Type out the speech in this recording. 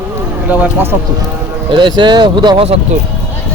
এটা ভাই 75। এটা হচ্ছে হুদা 75।